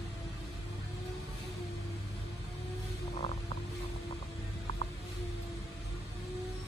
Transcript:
(no speech)